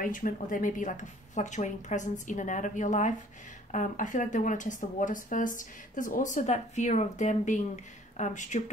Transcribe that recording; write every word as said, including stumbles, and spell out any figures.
Arrangement, or there may be like a fluctuating presence in and out of your life. Um, I feel like they want to test the waters first. There's also that fear of them being um, stripped.